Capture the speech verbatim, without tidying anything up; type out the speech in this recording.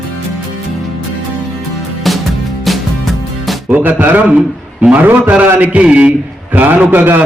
ఒక తరం మరో తరానికి కానుకగా.